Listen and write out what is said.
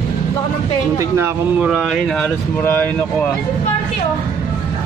Laki ng tenga. Muntik na akong murahin. Halos murahin ako ah. Ay, si Sparky oh.